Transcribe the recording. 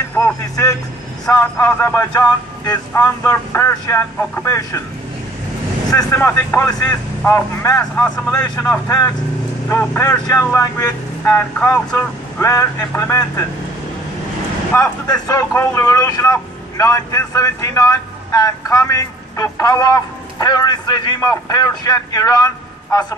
1946, South Azerbaijan is under Persian occupation. Systematic policies of mass assimilation of Turks to Persian language and culture were implemented. After the so-called revolution of 1979 and coming to power of terrorist regime of Persian Iran,